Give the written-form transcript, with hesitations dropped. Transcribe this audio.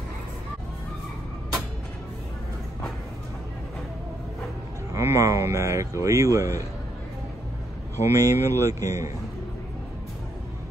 Come on, Niagara. Where you at? Homie ain't even looking.